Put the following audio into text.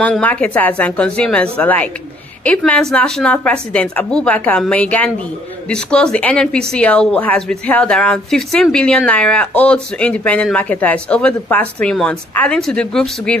Among marketers and consumers alike. IPMAN's national president Abubakar Maigandi disclosed the NNPCL has withheld around 15 billion naira owed to independent marketers over the past 3 months, adding to the group's grievance.